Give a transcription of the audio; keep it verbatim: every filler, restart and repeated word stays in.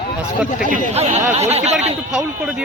ভাস্কর থেকে গোলকিপার কিন্তু ফাউল করে দিয়ে।